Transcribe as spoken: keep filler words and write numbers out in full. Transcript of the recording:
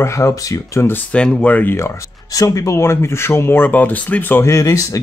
Helps you to understand where you are. Some people wanted me to show more about the sleep, so here it is.